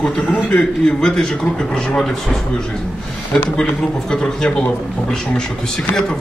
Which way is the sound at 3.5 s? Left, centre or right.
Centre.